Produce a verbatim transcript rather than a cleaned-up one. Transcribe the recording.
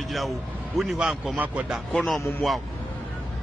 Gyina wo wonni hɔ a nkɔmɔ akɔda kɔ na ɔmo mmoa wo.